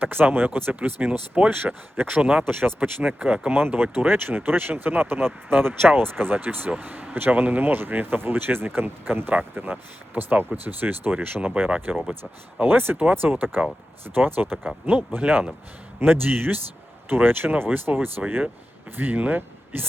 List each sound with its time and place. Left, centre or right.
0.0 s speech: right
3.6 s speech: right